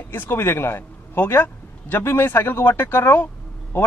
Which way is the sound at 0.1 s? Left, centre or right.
Left.